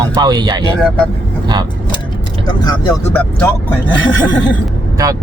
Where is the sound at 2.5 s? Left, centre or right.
Centre.